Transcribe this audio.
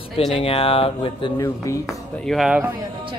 Spinning out with the new beat that you have. Oh yeah, the